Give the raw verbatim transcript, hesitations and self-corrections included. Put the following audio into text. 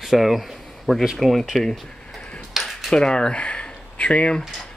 So we're just going to put our trim.